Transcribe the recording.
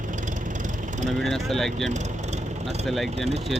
మన వీడియో నచ్చితే లైక్ చేయండి, షేర్.